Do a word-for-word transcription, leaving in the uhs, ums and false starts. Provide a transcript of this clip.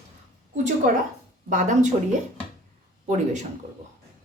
কুচো করা বাদাম ছড়িয়ে পরিবেশন করব।